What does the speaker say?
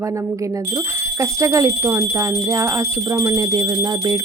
ನಮಗೇನಾದರೂ ಕಷ್ಟಗಳಿತ್ತು ಅಂತ ಅಂದರೆ ಆ ಸುಬ್ರಹ್ಮಣ್ಯ ದೇವರನ್ನ.